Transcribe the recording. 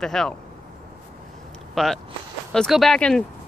The hill. But let's go back and